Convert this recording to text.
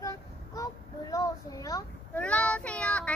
꼭 놀러오세요. 놀러오세요.